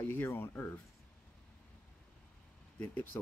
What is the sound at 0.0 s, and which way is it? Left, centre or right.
Speech, left.